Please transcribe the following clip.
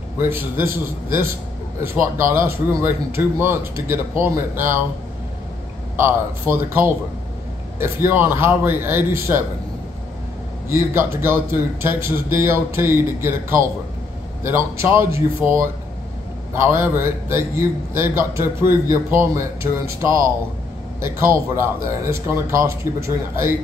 Which is this is what got us. We've been waiting 2 months to get a permit now for the culvert. If you're on Highway 87, you've got to go through Texas DOT to get a culvert. They don't charge you for it. However, they've got to approve your permit to install a culvert out there, and it's going to cost you between 8